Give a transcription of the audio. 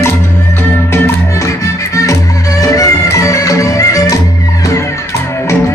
(no speech)